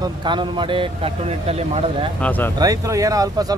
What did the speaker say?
ಒಂದು ಕಾನೂನು ಮಾಡಿ ಕಟ್ಟುನಿಟ್ಟಲ್ಲಿ ಮಾಡಿದ್ರೆ ಹಾಂ ಸರ್. ರೈತರು ಏನೋ ಅಲ್ಪ ಸ್ವಲ್ಪ.